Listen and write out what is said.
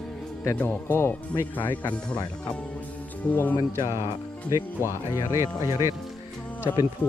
แต่ดอกก็ไม่คล้ายกันเท่าไหร่ละครับ พวงมันจะเล็กกว่าไอยเรศไอยเรศ จะเป็นพวง